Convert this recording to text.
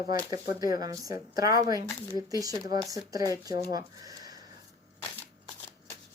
Давайте подивимося. Травень 2023-го.